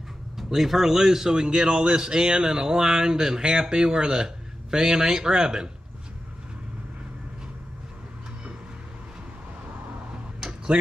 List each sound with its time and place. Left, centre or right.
0.4 s a man's voice: centre
10.7 s speech: right